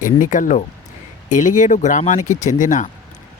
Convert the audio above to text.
ఎన్నికల్లో ఎలిగేడు గ్రామానికి చెందిన